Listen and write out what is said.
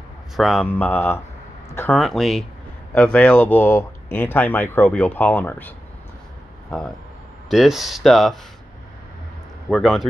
From currently available antimicrobial polymers. This stuff, we're going through.